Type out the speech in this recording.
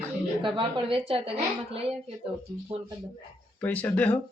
પાપડ વેચાતા ગામમાં લઈ આવ્યો તો ફોન કરી દો. પૈસા દેહો.